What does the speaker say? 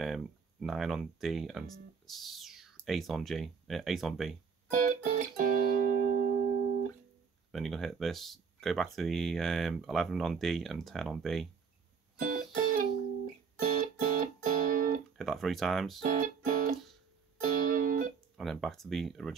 9 on D and 8 on G, 8 on B. Then you're going to hit this, go back to the 11 on D and 10 on B. Hit that 3 times. And then back to the original.